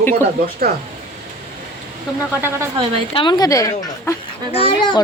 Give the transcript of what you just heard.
10টা। তোমরা কটা কটা খাবে বাড়িতে? কেমন খেতে?